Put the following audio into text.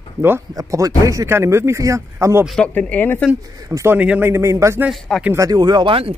No, a public place, you can't move me from here. I'm not obstructing anything. I'm standing here minding my own business. I can video who I want and